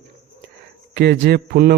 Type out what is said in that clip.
કે જે પૂનમ.